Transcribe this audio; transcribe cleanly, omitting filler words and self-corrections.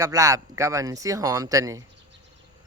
กับลาบกับอันซี่หอมจ้ะนี่